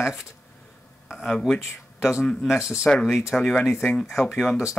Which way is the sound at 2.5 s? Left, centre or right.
Left.